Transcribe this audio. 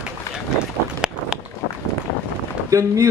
Tanemmirt.